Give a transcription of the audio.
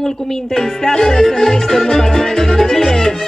Cu minte isteață se numește următoarea mea melodie.